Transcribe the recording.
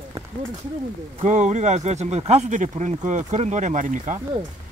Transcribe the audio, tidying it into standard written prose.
그거를 실으면 돼요. 그 우리가 그 전부 가수들이 부른 그런 노래 말입니까? 예.